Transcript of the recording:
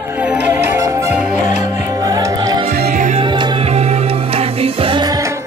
Happy birthday.